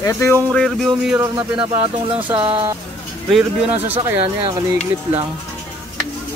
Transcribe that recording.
Ito yung rear view mirror na pinapatong lang sa rear view ng sasakyan. Yan, kiniklip lang.